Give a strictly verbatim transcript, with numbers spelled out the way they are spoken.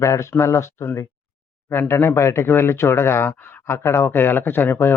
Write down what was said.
Bad smell వస్తుంది. వెంటనే బయటకు వెళ్ళి చూడగా అక్కడ ఒక ఎలక చనిపోయి.